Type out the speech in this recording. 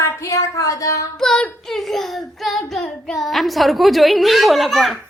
ગાંઠિયા ખાધા. આમ સરખું જોઈને નહીં બોલે પણ.